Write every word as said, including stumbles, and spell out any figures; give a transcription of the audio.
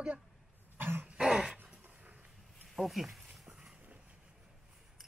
गया, ओके।